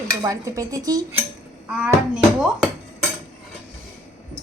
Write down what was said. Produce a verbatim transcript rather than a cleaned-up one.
তো বাড়িতে পেতেছি। আর নেব।